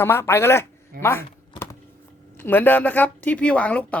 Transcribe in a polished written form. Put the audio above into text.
มาไปกันเลย มา เหมือนเดิมนะครับ ที่พี่วางลูกเต๋า